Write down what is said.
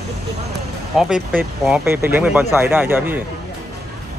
อ๋อไปเลี้ยงเป็นบอนไซได้ใช่ไหมพี่?